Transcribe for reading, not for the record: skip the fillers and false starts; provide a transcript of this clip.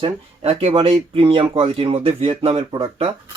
একেবারেই প্রিমিয়াম কোয়ালিটির মধ্যে ভিয়েতনামের প্রোডাক্টটা।